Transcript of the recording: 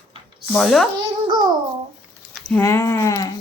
বলো। সিংহ। হ্যাঁ।